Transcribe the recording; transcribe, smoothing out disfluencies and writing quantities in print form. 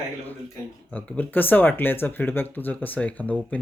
ऐकल्याबद्दल thank you. Okay, बरं, कसं वाटलं याचा फीडबॅक तुझं कसं आहे? एखादा ओपिनियन.